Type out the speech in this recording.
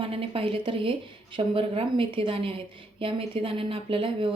मानाने पाहिले तर हे 100 ग्राम मेथीदाणे आहेत. या मेथीदाण्यांना आपल्याला व्यवस्थित.